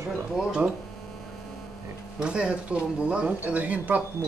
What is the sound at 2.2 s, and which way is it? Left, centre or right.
Speech, centre.